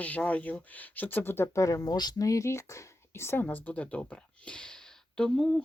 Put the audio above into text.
Вважаю, що це буде переможний рік, і все у нас буде добре. Тому.